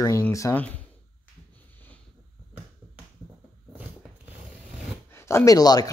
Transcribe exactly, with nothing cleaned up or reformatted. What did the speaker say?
Strings, huh? I've made a lot of